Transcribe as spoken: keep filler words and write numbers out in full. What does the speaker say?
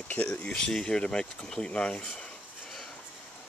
Kit that you see here to make the complete knife.